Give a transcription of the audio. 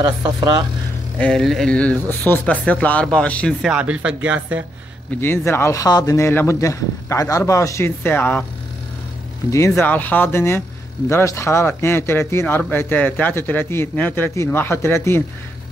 الصفراء الصوص بس يطلع 24 ساعة بالفقاسة، بده ينزل على الحاضنة لمدة بعد 24 ساعة، بده ينزل على الحاضنة درجة حرارة 32، 33، 32، 31.